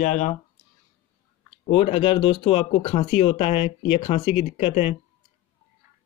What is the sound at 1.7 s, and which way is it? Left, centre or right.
Speech, left.